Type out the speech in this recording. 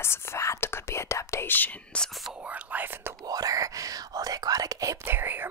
Fat could be adaptations for life in the water, while the aquatic ape theory or